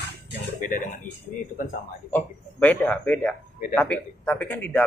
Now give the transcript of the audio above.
Yang berbeda dengan isinya itu kan sama aja. Oh, gitu. Beda, beda. Tapi kan di dalam.